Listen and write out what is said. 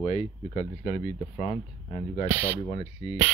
Way because it's going to be the front, and you guys probably want to see.